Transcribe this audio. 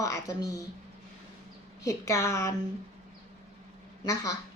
อาจจะมี เหตุการณ์ นะคะ